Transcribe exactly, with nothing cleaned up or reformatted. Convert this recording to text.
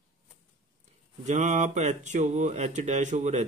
जहां आप h over h dash over.